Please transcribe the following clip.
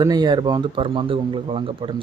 15,000 ரூபாய் வந்து per month உங்களுக்கு வழங்கப்படும்.